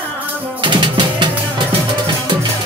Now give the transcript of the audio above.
(no speech)